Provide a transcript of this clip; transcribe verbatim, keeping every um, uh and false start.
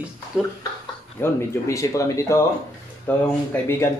Yun, medyo busy pa kami dito. Oh. Ito yung kaibigan.